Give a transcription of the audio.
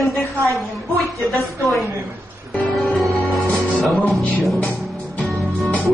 Дыханием, будьте достойны. Замолчал.